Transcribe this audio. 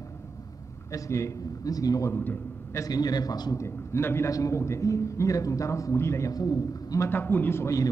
Est ce que n sigiɲɔgɔn dun tɛ? Est ce que n yɛrɛ faso tɛ? N na village mɔgɔw tɛ? N yɛrɛ tun taara foli la yan fo n ma taa ko nin sɔrɔ yen.